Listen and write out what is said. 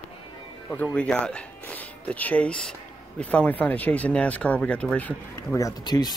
Look what we got. The chase. We finally found a chase in NASCAR. We got the racer, and we got the two.